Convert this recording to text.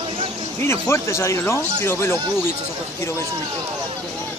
Viene fuerte Yarilo, ¿no? Quiero ver los buggies, esas cosas, quiero ver yo.